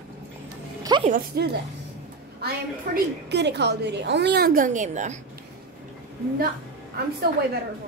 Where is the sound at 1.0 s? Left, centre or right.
Right.